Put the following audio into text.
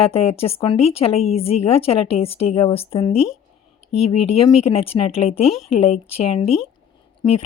తయారు చేసుకోండి. చాలా ఈజీగా చాలా టేస్టీగా వస్తుంది. ఈ వీడియో మీకు నచ్చినట్లయితే లైక్ చేయండి. మీ